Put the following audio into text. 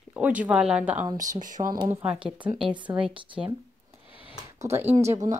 O civarlarda almışım şu an, onu fark ettim. LC Waikiki. Bu da ince, bunu